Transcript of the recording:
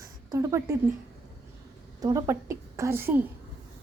తొడపట్టింది, తొడపట్టి కరిసింది.